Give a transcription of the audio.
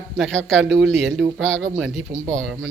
นะครับ การดูเหรียญดูพระก็เหมือนที่ผมบอกมัน